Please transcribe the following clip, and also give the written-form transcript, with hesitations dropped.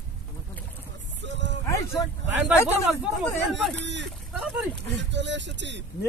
ভাই, বড় মাছ, বড় মাছ, তাড়াতাড়ি চলে এসেছি।